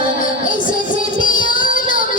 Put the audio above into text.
এসেছে প্রিয়।